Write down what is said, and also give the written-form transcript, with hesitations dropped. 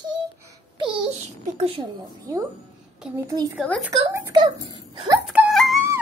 Peach, because I love you. Can we please go? Let's go, let's go, let's go!